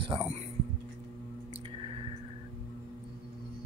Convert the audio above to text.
So.